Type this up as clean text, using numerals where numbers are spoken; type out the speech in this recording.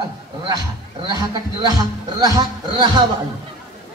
Raha, raha, raha, raha, raha ba.